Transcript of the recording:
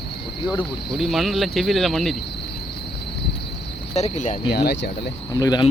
പൊടിയോട് പൊടി. പൊടി, മണ്ണെല്ലാം ചെവിയിലെല്ലാം മണ്ണിരിക്കും. തിരക്കില്ല, ഇന്ന് ഞായറാഴ്ച ആണല്ലേ. നമ്മൾ ഗ്രാൻഡ്.